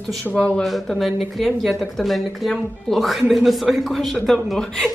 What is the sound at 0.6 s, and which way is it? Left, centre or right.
Speech, centre.